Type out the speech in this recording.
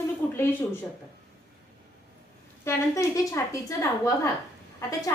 तुम्ही कुठलेही शिवू शकता. त्यानंतर इथे छातीचा 10वा भाग. आता.